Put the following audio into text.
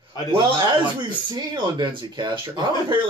Well, as we've seen on Denzy Caster, I'm apparently